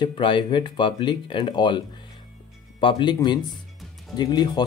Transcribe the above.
Private, public and all. Public means যেগুলি।